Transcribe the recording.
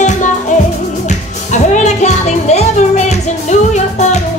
MIA. I heard that Cali never rains in New York.